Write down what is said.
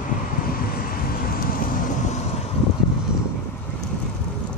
(no speech)